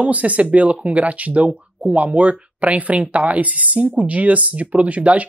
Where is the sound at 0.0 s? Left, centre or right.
Right.